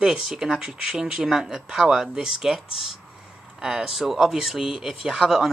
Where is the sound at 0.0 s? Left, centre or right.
Centre.